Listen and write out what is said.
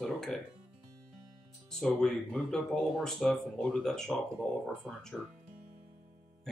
Said, okay. So we moved up all of our stuff and loaded that shop with all of our furniture.